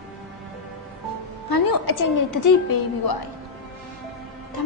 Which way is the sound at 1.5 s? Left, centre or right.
Left.